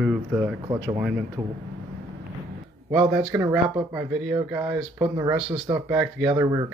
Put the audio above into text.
Move the clutch alignment tool. Well, that's going to wrap up my video, guys. Putting the rest of the stuff back together, we were